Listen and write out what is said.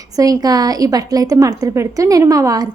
So ఇంకా ఈ బట్టలు అయితే మడతలు పెడుతూ నేను మా వారి.